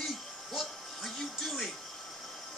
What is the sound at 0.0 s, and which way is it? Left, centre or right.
Music, centre.